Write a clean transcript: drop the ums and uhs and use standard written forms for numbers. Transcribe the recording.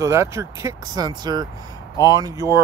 So that's your kick sensor on your